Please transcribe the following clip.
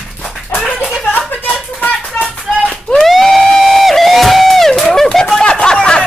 Everybody give it up again for Mark Thompson!